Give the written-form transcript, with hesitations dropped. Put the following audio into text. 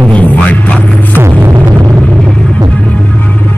Vai para.